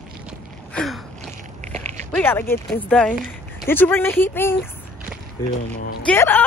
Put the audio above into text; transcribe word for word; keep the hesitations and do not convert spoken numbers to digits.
We gotta get this done. Did you bring the heat things? Hell no. Get up.